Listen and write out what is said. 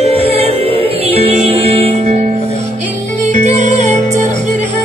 همي اللي كتر خيرها.